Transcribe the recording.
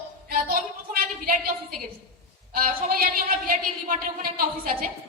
তো আমি প্রথমে আগে বিরাটি অফিসে গেছি। সবাই জানি আমরা বিরাটি এগ্রিমার্টের ওখানে একটা অফিস আছে।